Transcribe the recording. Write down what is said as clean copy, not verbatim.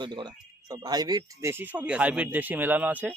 তৈরি করা, সব হাইব্রিড দেশি সবই আছে। হাইব্রিড দেশি মেলানো আছে।